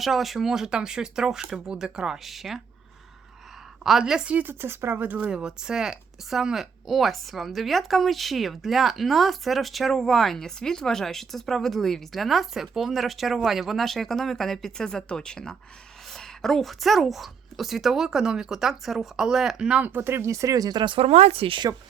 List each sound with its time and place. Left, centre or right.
0.0 s speech: centre
3.8 s speech: centre
4.3 s speech: right
4.6 s speech: right
5.0 s speech: right
5.3 s speech: centre
19.8 s speech: right
20.2 s speech: right